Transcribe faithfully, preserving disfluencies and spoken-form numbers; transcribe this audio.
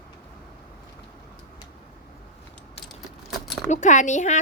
ลูกค้านี้ห้า